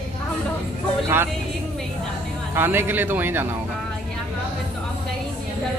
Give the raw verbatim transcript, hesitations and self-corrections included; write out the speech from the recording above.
हम लोग होलीडे इन में ही जाने वाले। खाने के लिए तो वहीं जाना होगा। हाँ, यहाँ पे तो आप कहीं भी।